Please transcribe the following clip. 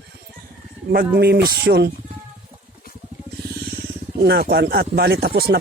Magmimisyon na kwan at bali tapos na.